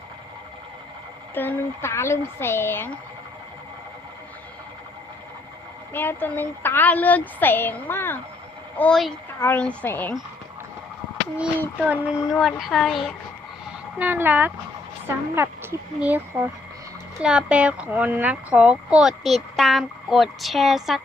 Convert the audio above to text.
ตัวหนึ่งตาเรืองแสง แมวตัวหนึ่งตาเรืองแสงมาก โอ้ย ตาเรืองแสง นี่ตัวหนึ่งนวดให้ น่ารัก สำหรับคลิปนี้ขอลาไปก่อนนะ ขอกดติดตามกดแชร์สัก